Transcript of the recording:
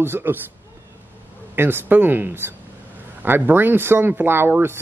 And spoons. I bring sunflowers.